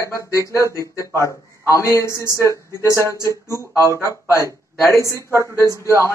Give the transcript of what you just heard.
একবার দেখলেও দেখতে পারো। আমি এই সিরিজটা দিতে চাই হচ্ছে 2 out of 5। That is it for today's video. আমার।